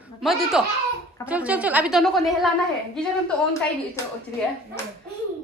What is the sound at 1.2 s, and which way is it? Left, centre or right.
A woman's voice, centre.